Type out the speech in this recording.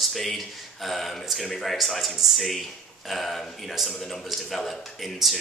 Speed. It's going to be very exciting to see some of the numbers develop into